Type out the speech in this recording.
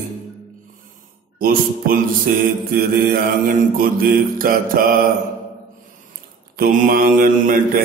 उस पुल से तेरे आंगन को देखता था, तुम आंगन में।